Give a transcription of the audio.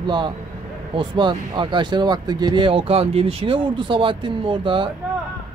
Osman arkadaşlarına baktı. Geriye Okan gelişine vurdu Sabahattin'in orada.